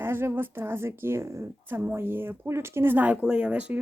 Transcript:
Мереживо, стразики, це мої кулючки. Не знаю, коли я вишию.